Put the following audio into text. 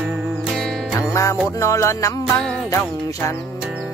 Thằng ma mút nó lên nắm băng đồng xanh.